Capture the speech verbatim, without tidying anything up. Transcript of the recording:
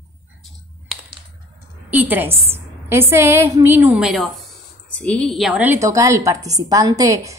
Y tres. Ese es mi número, ¿sí? Y ahora le toca al participante.